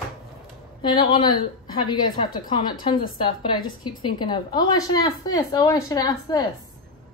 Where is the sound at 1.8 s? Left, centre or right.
Centre.